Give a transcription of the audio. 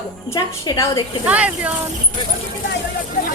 যাক, সেটাও দেখতে পেলাম।